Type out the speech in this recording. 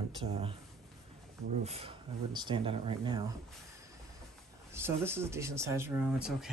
Roof. I wouldn't stand on it right now. So this is a decent sized room. It's okay.